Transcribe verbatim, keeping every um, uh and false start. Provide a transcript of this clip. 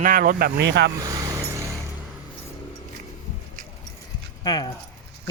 หน้ารถแบบนี้ครับ อ่า